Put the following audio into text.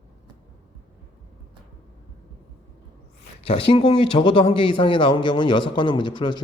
자, 흰 공이 적어도 한 개 이상이 나온 경우는 6번은 문제 풀어주는.